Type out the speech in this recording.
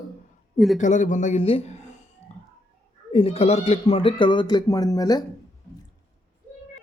ಇಲ್ಲಿ ಕಲರಿಗೆ ಬಂದಾಗ ಇಲ್ಲಿ ಕಲರ್ ಕ್ಲಿಕ್ ಮಾಡಿರಿ. ಕಲರ್ ಕ್ಲಿಕ್ ಮಾಡಿದ ಮೇಲೆ.